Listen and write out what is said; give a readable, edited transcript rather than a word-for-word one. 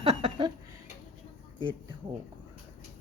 76